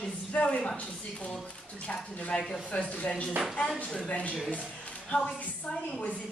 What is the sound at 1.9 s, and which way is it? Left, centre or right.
Speech, left.